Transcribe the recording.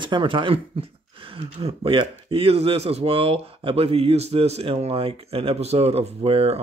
Hammer time. But yeah, he uses this as well. I believe he used this in like an episode of where